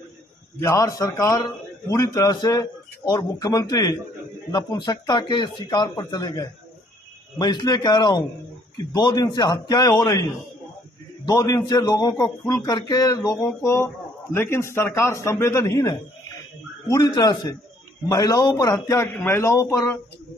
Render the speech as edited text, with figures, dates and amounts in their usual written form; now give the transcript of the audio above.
बिहार सरकार पूरी तरह से और मुख्यमंत्री नपुंसकता के शिकार पर चले गए। मैं इसलिए कह रहा हूं कि 2 दिन से हत्याएं हो रही है, 2 दिन से लोगों को खुल करके लोगों को, लेकिन सरकार संवेदनहीन है पूरी तरह से। महिलाओं पर हत्या, महिलाओं पर।